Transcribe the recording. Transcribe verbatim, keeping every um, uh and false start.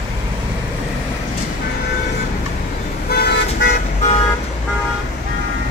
(no speech)